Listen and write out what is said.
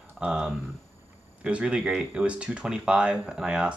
It was really great. It was $225, and I asked